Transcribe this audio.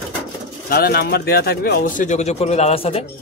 দাদার নাম্বার দেওয়া থাকবে, অবশ্যই যোগাযোগ করবে দাদার সাথে।